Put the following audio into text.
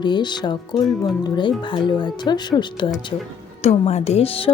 সকল বন্ধুরাই ভালো আছো, সুস্থ আছো। তোমাদের।